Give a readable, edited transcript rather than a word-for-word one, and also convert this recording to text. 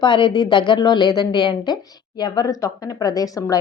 పారేది దగ్గరలో లేదండి అంటే ఎవరు తొక్కని ప్రదేశంలో.